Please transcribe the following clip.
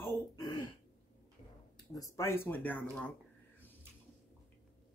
Oh, the spice went down the wrong.